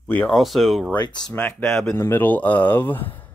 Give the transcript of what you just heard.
We are also right smack dab in the middle of